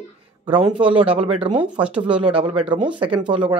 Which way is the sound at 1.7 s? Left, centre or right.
Centre.